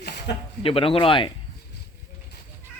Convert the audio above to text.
อยู่บ้านน้องคุณน้อย